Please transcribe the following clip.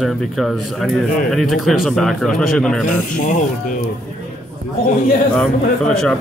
Because I need to clear some back row, especially in the mirror match. For the trap.